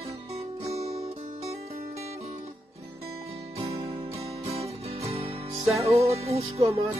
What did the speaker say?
Sä oot uskomaton.